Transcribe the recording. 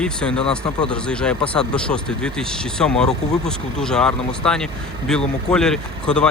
І сьогодні до нас на продаж заїжджає Passat B6 2007 року випуску в дуже гарному стані, в білому кольорі. Ходова.